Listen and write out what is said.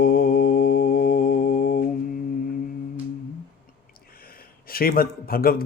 Shrimad Bhagavad.